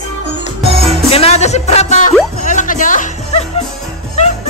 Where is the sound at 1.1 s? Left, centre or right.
Centre.